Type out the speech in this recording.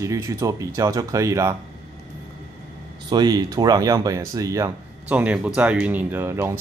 率去做比较就可以啦。所以土壤样本也是一样，重点不在于你的容。